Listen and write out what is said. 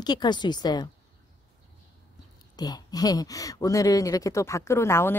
만끽할 수 있어요. 네. 오늘은 이렇게 또 밖으로 나오는.